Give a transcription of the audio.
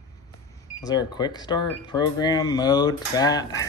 Is there a quick start, program, mode, fat?